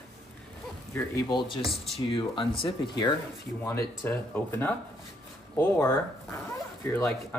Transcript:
You're able just to unzip it here if you want it to open up, or if you're like,